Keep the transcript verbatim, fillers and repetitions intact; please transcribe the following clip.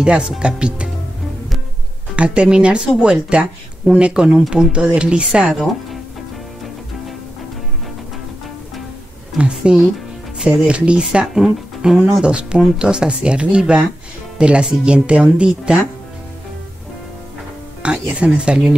A su capita. Al terminar su vuelta, une con un punto deslizado. Así, se desliza un, uno o dos puntos hacia arriba de la siguiente ondita. Ay, ya se me salió el